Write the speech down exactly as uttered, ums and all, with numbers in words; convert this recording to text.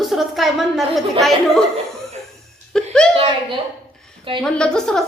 दुसरंच काय म्हणणार होती काय नो. काय ग, काय? म्हणलं दुसरंच.